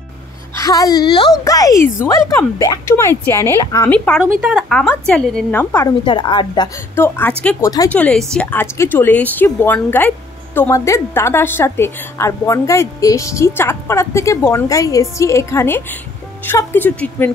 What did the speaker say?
Hello guys, welcome back to my channel. আমি পারমিতার, আমার চ্যানেলের নাম পারমিতার আড্ডা। তো আজকে কোথায় চলে এসেছি? আজকে চলে এসেছি বনগাঁয় তোমাদের দাদার সাথে। আর বনগাঁয় এসছি, চাঁদপাড়ার থেকে বনগাঁয় এসছি। এখানে সব কিছু ট্রিটমেন্ট।